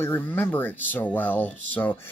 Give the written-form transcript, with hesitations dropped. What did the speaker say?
Remember it so well. So.